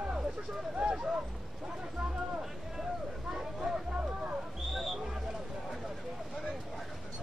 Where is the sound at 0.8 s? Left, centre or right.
Right.